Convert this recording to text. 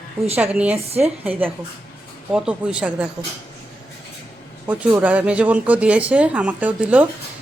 পুঁই শাক নিয়ে এসছে, এই দেখো কত পুঁই শাক, দেখো প্রচুর। আর মেজো বোনকেও দিয়েছে, আমাকেও দিল।